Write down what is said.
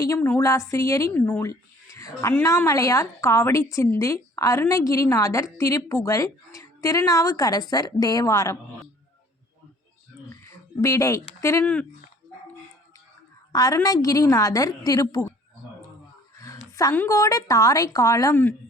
நூலாசிரியரின் நூல். அண்ணாமலையார் காவடிச்சிந்து, அருணகிரிநாதர் திருப்புகழ், திருநாவுக்கரசர் தேவாரம். விடை அருணகிரிநாதர் திருப்புகழ். சங்கோடு தாரை காலம்.